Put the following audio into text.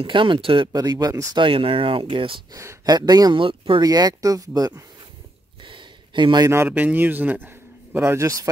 Coming to it, but he wasn't staying there, I don't guess. That den looked pretty active, but he may not have been using it. But I just